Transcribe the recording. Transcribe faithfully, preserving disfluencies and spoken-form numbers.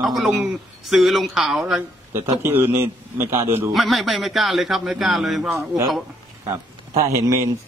เขาก็ลงสื่อลงข่าวอะไร แต่ถ้าที่อื่นนี่ไม่กล้าเดินดู ไม่ไม่ไม่ไม่กล้าเลยครับ ไม่กล้าเลยว่าโอ้เขา ครับ ถ้าเห็นเมน